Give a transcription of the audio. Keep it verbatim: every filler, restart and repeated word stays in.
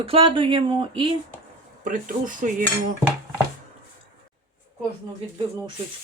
Викладуємо і притрушуємо кожну відбивнушечку.